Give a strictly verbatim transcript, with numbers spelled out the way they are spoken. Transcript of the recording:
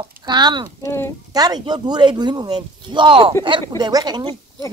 Kam. Kare jo dure duri mungen. Yo, er kude weke ni.